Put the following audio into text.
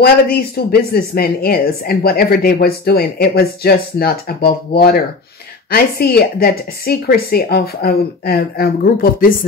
Whoever these two businessmen is and whatever they was doing, it was just not above water. I see that secrecy of a group of business.